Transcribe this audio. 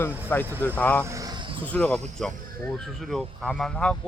사이트들 다 수수료가 붙죠. 그 수수료 감안하고.